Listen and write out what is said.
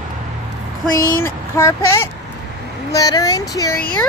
Clean carpet, leather interior.